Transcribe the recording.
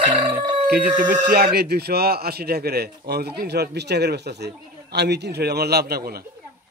KG তো বেচছি আগে 280 টাকা করে, অন্তত 320 টাকা করে বেচতেছে। আমি 300, আমার লাভ না কোনো।